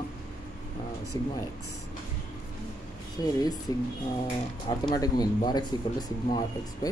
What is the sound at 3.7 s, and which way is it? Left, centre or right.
Speech, centre.